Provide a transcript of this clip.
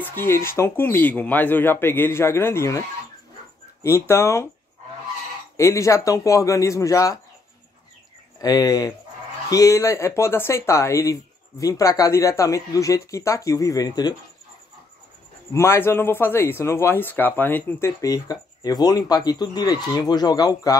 Que eles estão comigo, mas eu já peguei eles já grandinho, né? Então, eles já estão com o organismo já que ele pode aceitar ele vir pra cá diretamente do jeito que tá aqui o viveiro, entendeu? Mas eu não vou fazer isso, eu não vou arriscar pra gente não ter perca. Eu vou limpar aqui tudo direitinho, vou jogar o